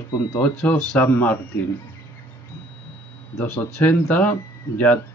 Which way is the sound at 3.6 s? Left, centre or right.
Centre.